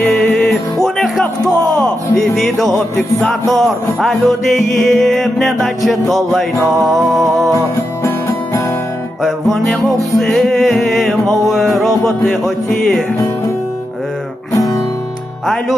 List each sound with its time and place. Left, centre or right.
0.9 s music: centre
7.5 s music: left
9.2 s music: centre